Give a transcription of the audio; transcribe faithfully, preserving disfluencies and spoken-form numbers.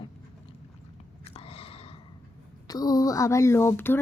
তো আবার লব্ধ।